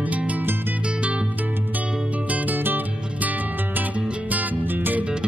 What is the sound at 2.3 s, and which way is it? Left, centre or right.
Music, right.